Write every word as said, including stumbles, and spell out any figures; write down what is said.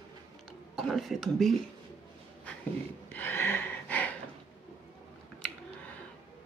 Kòman l fè tonbe?